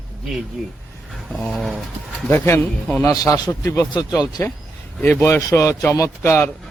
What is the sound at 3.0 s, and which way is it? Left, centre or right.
Speech, left.